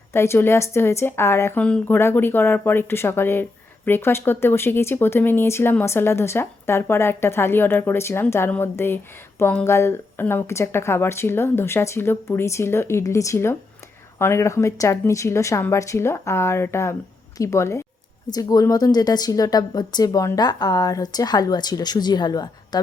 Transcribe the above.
তাই চলে আসতে হয়েছে। আর এখন ঘোরাঘুরি করার পর একটু সকালের ব্রেকফাস্ট করতে বসে গিয়েছি। প্রথমে নিয়েছিলাম মশলা ধোসা, তারপরে একটা থালি অর্ডার করেছিলাম, যার মধ্যে পঙ্গাল নামক কিছু একটা খাবার ছিল, ধোসা ছিল, পুরি ছিল, ইডলি ছিল, অনেক রকমের চাটনি ছিল, সাম্বার ছিল, আর ওটা কি বলে যে গোল মতন যেটা ছিল ওটা হচ্ছে বন্ডা, আর হচ্ছে হালুয়া ছিল, সুজির হালুয়া। তবে।